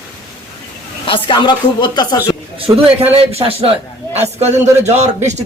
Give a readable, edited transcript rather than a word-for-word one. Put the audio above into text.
আজকে আমরা খুব অত্যাচার, শুধু এখানে শেষ নয়, আজ কদিন ধরে ঝড় বৃষ্টি।